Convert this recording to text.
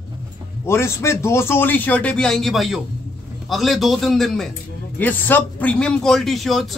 और इसमें 200 वाली शर्टें भी आएंगी भाइयों अगले 2-3 दिन में। ये सब premium quality shirts.